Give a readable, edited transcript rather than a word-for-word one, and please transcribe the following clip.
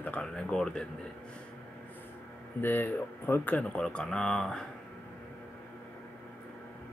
たからね、ゴールデンで。で、保育園の頃かな。